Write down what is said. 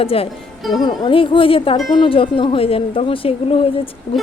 যায়। যখন অনেক হয়ে যায় তার কোনো যত্ন হয়ে যায় না, তখন সেগুলো হয়ে যায়।